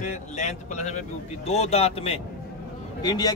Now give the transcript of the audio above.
Length plus में beauty, दो दांत में इंडिया।